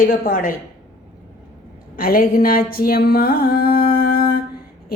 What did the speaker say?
தெய்வ பாடல். அழகு நாச்சியம்மா.